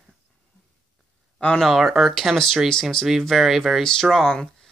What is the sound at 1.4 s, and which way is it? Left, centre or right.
Speech, left.